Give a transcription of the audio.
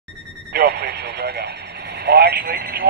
Zero, please, you'll drag out. Oh, actually, did you